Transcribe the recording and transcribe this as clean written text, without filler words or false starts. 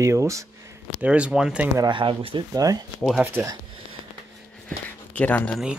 Wheels. There is one thing that I have with it though. We'll have to get underneath.